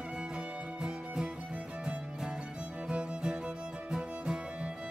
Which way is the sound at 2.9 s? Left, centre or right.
Right.